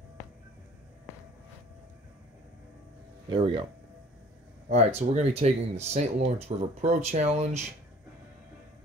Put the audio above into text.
There we go. Alright, so we're going to be taking the St. Lawrence River Pro Challenge.